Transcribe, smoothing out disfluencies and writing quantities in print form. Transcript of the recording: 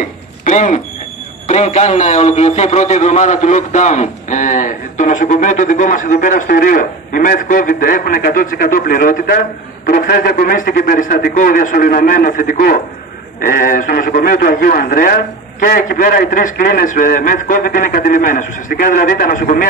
Πριν καν ολοκληρωθεί η πρώτη εβδομάδα του lockdown, το νοσοκομείο το δικό μας εδώ πέρα στο Ρίο, οι ΜΕΘ COVID έχουν 100% πληρότητα. Προχθές διακομίστηκε περιστατικό διασωληνωμένο θετικό στο νοσοκομείο του Αγίου Ανδρέα και εκεί πέρα οι τρεις κλίνες ΜΕΘ COVID είναι κατηλημμένες. Ουσιαστικά δηλαδή τα νοσοκομεία.